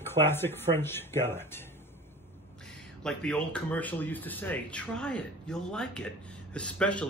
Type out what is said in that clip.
Classic French galette. Like the old commercial used to say, try it, you'll like it, especially.